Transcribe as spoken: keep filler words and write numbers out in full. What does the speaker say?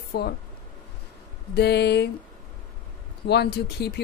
For. They want to keep you.